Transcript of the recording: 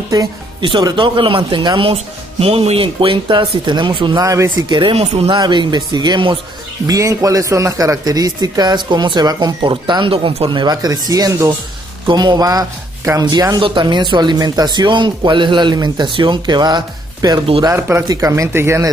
Y sobre todo que lo mantengamos muy muy en cuenta. Si tenemos un ave, si queremos un ave, investiguemos bien cuáles son las características, cómo se va comportando conforme va creciendo, cómo va cambiando también su alimentación, cuál es la alimentación que va a perdurar prácticamente ya en